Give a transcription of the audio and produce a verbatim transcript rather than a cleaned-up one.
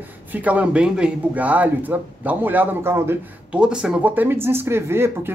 Fica lambendo Henry Bugalho, tá? Dá uma olhada no canal dele toda semana. Eu vou até me desinscrever, porque